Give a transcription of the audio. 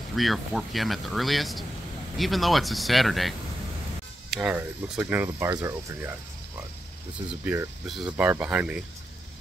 3 or 4 p.m. at the earliest, even though it's a Saturday. All right, looks like none of the bars are open yet, but this is a bar behind me.